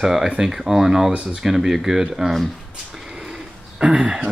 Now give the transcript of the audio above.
I think all in all, this is going to be a good